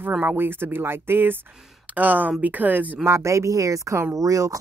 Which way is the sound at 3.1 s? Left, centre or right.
Right.